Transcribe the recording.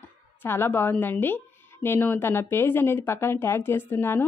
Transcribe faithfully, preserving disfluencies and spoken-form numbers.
చాలా బాగుందండి. నేను తన పేజ్ అనేది పక్కన ట్యాగ్ చేస్తున్నాను.